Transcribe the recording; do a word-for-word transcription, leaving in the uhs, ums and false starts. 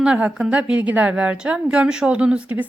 Bunlar hakkında bilgiler vereceğim. Görmüş olduğunuz gibi.